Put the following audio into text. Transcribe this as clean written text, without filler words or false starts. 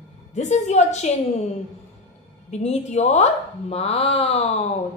This is your chin beneath your mouth.